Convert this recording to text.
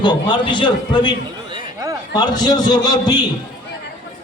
Marutishwar Praveen, Marutishwar Sorgaon B.